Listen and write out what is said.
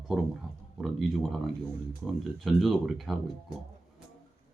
포럼을 하고 그런 이중을 하는 경우도 있고, 이제 전주도 그렇게 하고 있고.